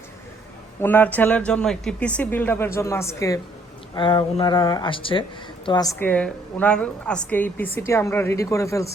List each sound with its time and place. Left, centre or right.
0.8 s a woman's voice: centre